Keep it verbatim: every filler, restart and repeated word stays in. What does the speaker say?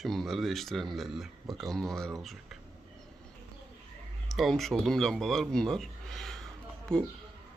Şimdi bunları değiştirelim L E D'le. Bakalım neler olacak. Almış olduğum lambalar bunlar. Bu.